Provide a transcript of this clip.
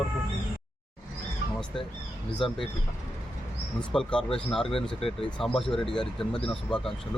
నమస్తే. Nizampet municipal corporation organising secretary Sambasivareddy గారి జన్మదిన శుభాకాంక్షలు.